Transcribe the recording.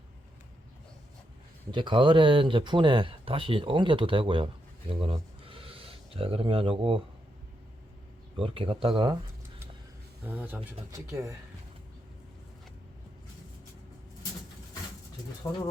이제 가을에 이제 분에 다시 옮겨도 되고요. 이런 거는. 자, 그러면 요거 요렇게 갖다가, 잠시만 집게 저기 손으로.